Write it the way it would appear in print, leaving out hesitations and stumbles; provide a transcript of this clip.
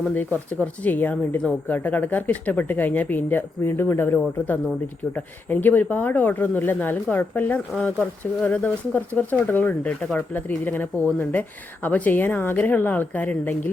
കുറച്ച് കുറച്ച് ചെയ്യാൻ വേണ്ടി നോക്കുക കേട്ടോ. കടക്കാർക്ക് ഇഷ്ടപ്പെട്ട് കഴിഞ്ഞാൽ പിന്നെ വീണ്ടും വീണ്ടും അവർ ഓർഡർ തന്നുകൊണ്ടിരിക്കും കേട്ടോ. എനിക്ക് ഒരുപാട് ഓർഡറൊന്നുമില്ല, എന്നാലും കുഴപ്പമില്ല. കുറച്ച് ഓരോ ദിവസം കുറച്ച് കുറച്ച് ഓർഡറുകളുണ്ട് കേട്ടോ. കുഴപ്പമില്ലാത്ത രീതിയിൽ അങ്ങനെ പോകുന്നുണ്ട്. അപ്പോൾ ചെയ്യാൻ ആഗ്രഹമുള്ള ആൾക്കാരുണ്ടെങ്കിൽ.